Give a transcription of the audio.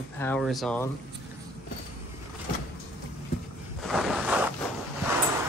Power's on.